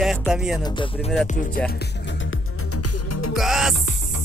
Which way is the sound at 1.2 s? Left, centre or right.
Centre.